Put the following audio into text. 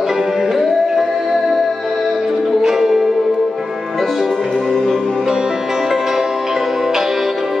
Abriré tu corazón.